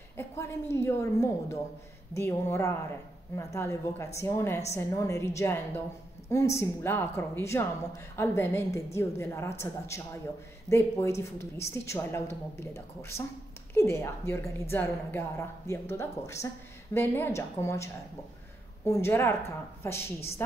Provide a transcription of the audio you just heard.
E quale miglior modo di onorare una tale vocazione se non erigendo un simulacro, diciamo, al veemente dio della razza d'acciaio dei poeti futuristi, cioè l'automobile da corsa? L'idea di organizzare una gara di auto da corse venne a Giacomo Acerbo, un gerarca fascista.